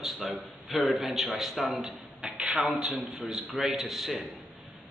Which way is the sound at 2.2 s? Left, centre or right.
Centre.